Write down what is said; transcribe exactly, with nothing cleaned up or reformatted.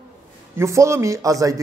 You follow me as I.